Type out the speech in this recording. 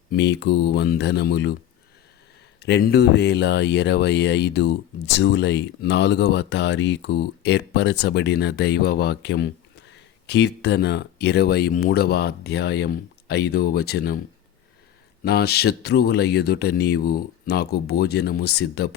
మీకు వందనములు. 2025 జూలై 4వ తారీఖు ఏర్పరచబడిన దైవవాక్యం కీర్తన 23వ అధ్యాయం 5వ వచనం. నా శత్రువుల ఎదుట నీవు నాకు భోజనము సిద్ధ.